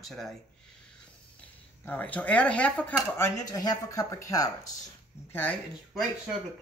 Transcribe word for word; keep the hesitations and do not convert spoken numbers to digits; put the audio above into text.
today. All right, so add a half a cup of onions, a half a cup of carrots, okay? And it's great served with